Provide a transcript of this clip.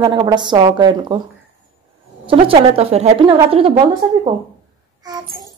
जाने का बड़ा शौक है इनको। चलो चले तो फिर हैप्पी नवरात्रि तो बोल दो सभी को।